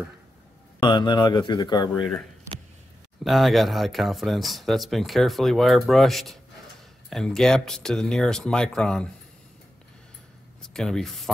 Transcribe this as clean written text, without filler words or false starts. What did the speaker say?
And then I'll go through the carburetor. Now I got high confidence. That's been carefully wire brushed and gapped to the nearest micron. It's gonna be fine.